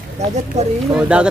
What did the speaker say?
Dagat pa rin. Oh, dagat.